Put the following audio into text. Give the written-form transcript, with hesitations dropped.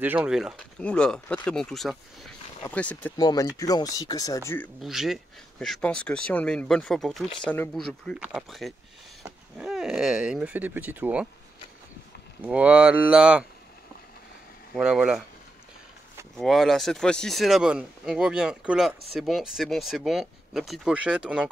Déjà enlevé là. Oula, pas très bon tout ça. Après, c'est peut-être moi en manipulant aussi que ça a dû bouger. Mais je pense que si on le met une bonne fois pour toutes, ça ne bouge plus après. Eh, il me fait des petits tours. Hein. Voilà. Voilà, voilà. Voilà, cette fois-ci, c'est la bonne. On voit bien que là, c'est bon, c'est bon, c'est bon. La petite pochette, on a